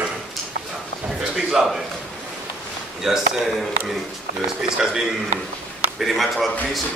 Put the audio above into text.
If you speak loudly. Just, I mean, your speech has been very much about peace.